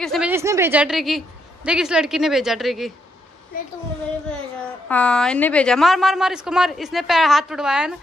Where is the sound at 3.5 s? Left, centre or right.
Left.